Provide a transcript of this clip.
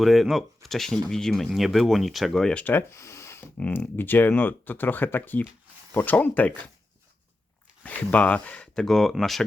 No wcześniej widzimy, nie było niczego jeszcze, gdzie no to trochę taki początek chyba tego naszego.